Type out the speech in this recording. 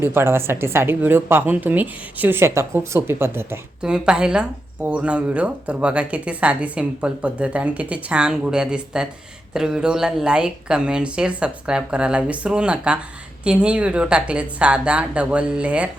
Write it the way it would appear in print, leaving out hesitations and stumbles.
गुढीपाडव्यासाठी sari video पाहून तुम्ही शिवू शकता, खूप सोपी पद्धत आहे. तुम्ही पाहिलं पूर्ण व्हिडिओ तर बघा किती साधी सिंपल पद्धत आहे आणि किती छान गुढ्या दिसतात. तर व्हिडिओला like, comment, share, subscribe करायला विसरू नका. तिन्ही व्हिडिओ टाकलेत, साधा, डबल लेअर.